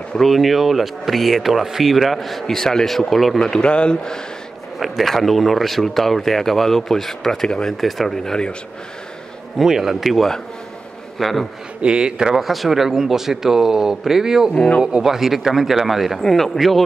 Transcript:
Bruño, las prieto la fibra y sale su color natural, dejando unos resultados de acabado pues prácticamente extraordinarios. Muy a la antigua. Claro. ¿Trabajás sobre algún boceto previo o vas directamente a la madera? No, yo